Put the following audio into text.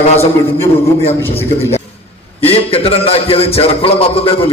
ആകാശം ഇടിഞ്ഞു പോകുമെന്ന് ഞാൻ വിശ്വസിക്കുന്നില്ല. ഈ കെട്ടിടം ഉണ്ടാക്കിയത് ചെർക്കളം അബ്ദുള്ള.